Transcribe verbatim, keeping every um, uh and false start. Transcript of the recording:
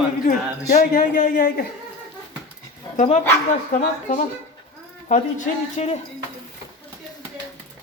Gidiyorum. Gel gel gel gel gel. Tamam kızlar, tamam tamam. Hadi içeri içeri.